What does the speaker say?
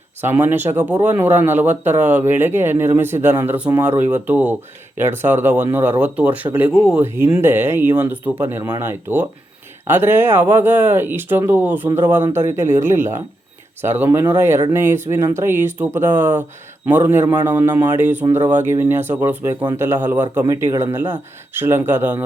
ಸಾಮಾನ್ಯ ಶಕಪೂರ್ವ 140ರ ವೇಳೆಗೆ ನಿರ್ಮಿಸಿದ್ದಾನೆ. ಅಂದರೆ ಸುಮಾರು ಇವತ್ತು 2160 ವರ್ಷಗಳಿಗೂ ಹಿಂದೆ ಈ ಒಂದು ಸ್ತೂಪ ನಿರ್ಮಾಣ ಆಯಿತು. ಆದರೆ ಆವಾಗ ಇಷ್ಟೊಂದು ಸುಂದರವಾದಂಥ ರೀತಿಯಲ್ಲಿ ಇರಲಿಲ್ಲ. 1902ನೇ ಇಸ್ವಿ ನಂತರ ಈ ಸ್ತೂಪದ ಮರು ನಿರ್ಮಾಣವನ್ನು ಮಾಡಿ ಸುಂದರವಾಗಿ ವಿನ್ಯಾಸಗೊಳಿಸಬೇಕು ಅಂತೆಲ್ಲ ಹಲವಾರು ಕಮಿಟಿಗಳನ್ನೆಲ್ಲ ಶ್ರೀಲಂಕಾದ.